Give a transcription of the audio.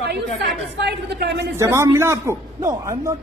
Are you satisfied with the Prime Minister's जवाब मिला आपको? No, I'm not.